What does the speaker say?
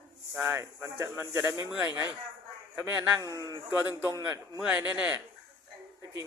ใช่ มันจะได้ไม่เมื่อยไง ถ้าแม่นั่งตัวตรงๆอะเมื่อยแน่ๆไม่พิง